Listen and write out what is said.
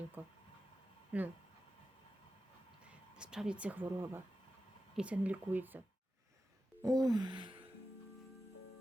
Ну, насправді це хвороба. І це не лікується. Ой.